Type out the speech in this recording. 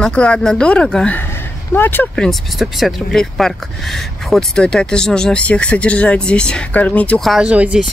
Накладно дорого. Ну а что, в принципе, 150 рублей в парк вход стоит. А это же нужно всех содержать здесь, кормить, ухаживать здесь.